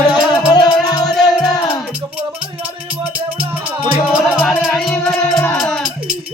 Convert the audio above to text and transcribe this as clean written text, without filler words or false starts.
దేవుడా. పూల పాలు కానీ ఓ దేవుడా.